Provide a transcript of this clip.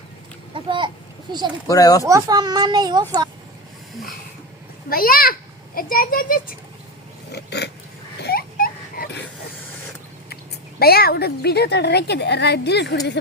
তারপর ফিশারি। পুরাই অস্থির। ওসাম মানে ওসাম। ভাইয়া, যা যা যা। ভাইয়া, ওটা ভিডিওটা রেখে ডিলিট করে দিছে।